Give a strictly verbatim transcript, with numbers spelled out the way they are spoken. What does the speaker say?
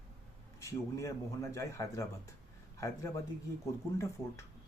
সেই অগ্নি আর মোহনা যায় হায়দ্রাবাদ। হায়দ্রাবাদে গিয়ে গোলকুন্ডা ফোর্ট।